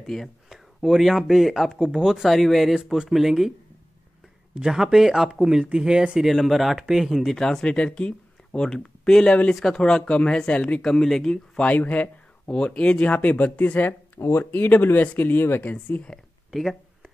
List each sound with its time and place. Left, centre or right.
0.0 s speech: centre
0.5 s speech: centre
1.8 s speech: centre
2.2 s speech: centre
2.7 s speech: centre
4.6 s speech: centre
6.2 s speech: centre
7.3 s speech: centre
10.8 s speech: centre
11.5 s speech: left
15.6 s speech: left
16.4 s a sound: centre